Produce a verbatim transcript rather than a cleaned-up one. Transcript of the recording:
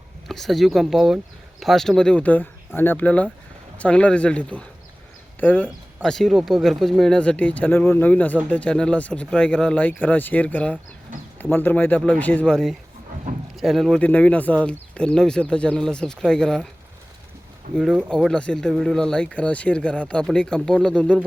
सजीव कंपाऊंड फास्टमध्ये होतं आणि आपल्याला चांगला रिझल्ट येतो. तर अशी रोपं घरपोच मिळण्यासाठी चॅनलवर नवीन असाल तर चॅनलला सबस्क्राईब करा, लाईक करा, शेअर करा. तुम्हाला तर माहिती आहे आपला विशेष भारी. चॅनलवरती नवीन असाल तर न विसरता चॅनलला सबस्क्राईब करा. व्हिडिओ आवडला असेल तर व्हिडिओला लाईक करा, शेअर करा. आता आपण हे कंपाऊंडला दोन दोन.